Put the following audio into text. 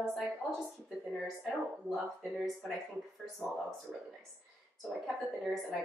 I was like, I'll just keep the thinners. I don't love thinners, but I think for small dogs they're really nice. So I kept the thinners and I